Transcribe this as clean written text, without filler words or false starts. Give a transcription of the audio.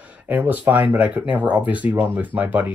And it was fine, but I could never obviously run with my buddy.